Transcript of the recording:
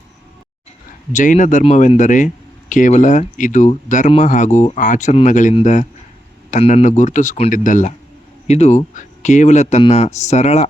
ಜೈನ ಧರ್ಮವೆಂದರೆ ಕೇವಲ ಇದು ಧರ್ಮ ಹಾಗೂ ಆಚರಣೆಗಳಿಂದ ತನ್ನನ್ನು ಗುರುತಿಸಿಕೊಂಡಿದ್ದಲ್ಲ. ಇದು ಕೇವಲ ತನ್ನ ಸರಳ.